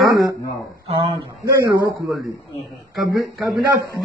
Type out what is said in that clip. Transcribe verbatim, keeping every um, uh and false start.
Ne ye Ɲanakɔrɔ Kulubali de ye. Kabi kabini a.